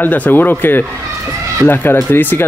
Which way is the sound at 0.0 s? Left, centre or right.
Left.